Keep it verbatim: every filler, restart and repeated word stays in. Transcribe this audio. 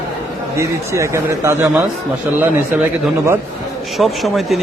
দিয়ে দিচ্ছি একেবারে তাজা মাছ। মাশাল্লাহ, নেসার ভাইকে ধন্যবাদ, সব সময় তিনি।